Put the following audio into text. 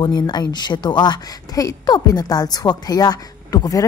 Dawnin a inhre tawh a, theih tawpin a tal chhuak thei a, tukverh.